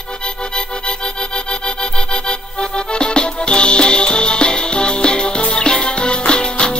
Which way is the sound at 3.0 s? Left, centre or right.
Left.